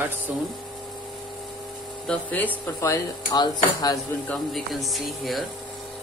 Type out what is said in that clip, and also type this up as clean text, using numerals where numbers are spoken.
Soon. The face profile also has been come, we can see here.